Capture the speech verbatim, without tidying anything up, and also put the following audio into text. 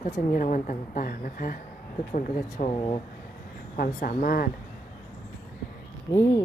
ก็จะมีรางวัลต่างๆนะคะ ทุกคนก็จะโชว์ ความสามารถ นี่